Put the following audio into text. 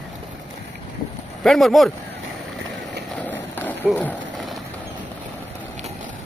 Pen more more.